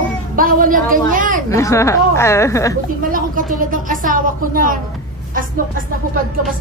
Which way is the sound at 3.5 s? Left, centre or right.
Right.